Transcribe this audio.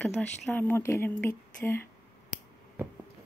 Arkadaşlar modelim bitti.